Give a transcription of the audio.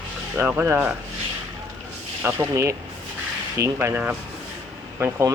เราก็จะ เอาพวกนี้ ทิ้งไปนะครับ มันคง